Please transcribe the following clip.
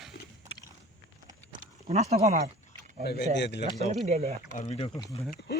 নাস্তা কমার। দিয়ে দিলাম। আর ভিডিও।